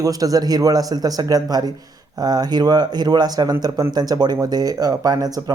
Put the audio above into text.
गोष्ट जर हिरवळ असेल तर सगळ्यात भारी. हिरवळ असल्यानंतर पण त्यांच्या बॉडीमध्ये पाण्याचं प्रमाण.